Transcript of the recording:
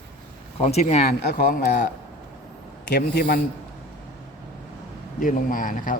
ของชิ้นงานของ เข็มที่มัน ยื่นลงมานะครับ